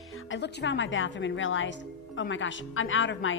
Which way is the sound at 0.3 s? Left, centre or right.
Left.